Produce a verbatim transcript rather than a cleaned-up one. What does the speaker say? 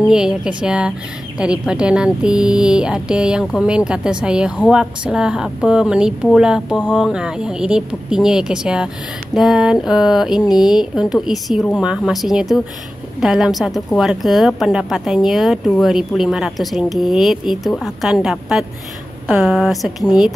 Ya guys ya, daripada nanti ada yang komen kata saya hoax lah, apa, menipu lah, bohong. Ah, yang ini buktinya ya guys ya. Dan uh, ini untuk isi rumah, maksudnya tu dalam satu keluarga pendapatannya dua ribu lima ratus ringgit itu akan dapat uh, segini.